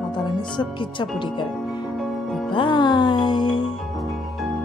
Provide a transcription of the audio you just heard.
माता रानी सबकी इच्छा पूरी करे। बाय।